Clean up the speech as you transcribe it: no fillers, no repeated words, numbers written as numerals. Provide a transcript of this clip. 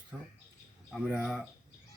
আমরা।